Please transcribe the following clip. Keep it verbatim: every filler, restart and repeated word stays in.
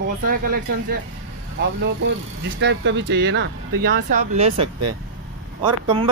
बहुत सारे कलेक्शन है, आप लोगों को जिस टाइप का भी चाहिए ना तो यहाँ से आप ले सकते हैं। और कंबल।